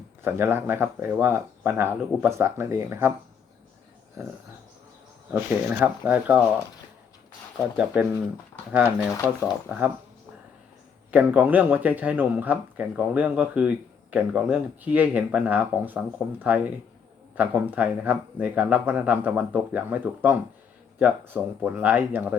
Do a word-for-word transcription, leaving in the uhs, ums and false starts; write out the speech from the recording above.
สัญลักษณ์นะครับแปลว่าปัญหาหรืออุปสรรคนั่นเองนะครับ โอเคนะครับ แล้วก็ ก็จะเป็นค่าแนวข้อสอบนะครับ แก่นของเรื่องหัวใจชายหนุ่มครับ แก่นของเรื่องก็คือแก่นของเรื่องชี้ให้เห็นปัญหาของสังคมไทย สังคมไทยนะครับ ในการรับวัฒนธรรมตะวันตกอย่างไม่ถูกต้อง จะส่งผลร้ายอย่างไร